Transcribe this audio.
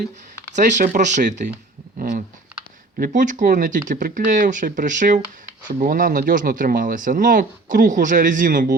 Цей ще прошитий. От. Ліпучку не тільки приклеїв, ще й пришив, щоб вона надіжно трималася. Но круг уже резину був.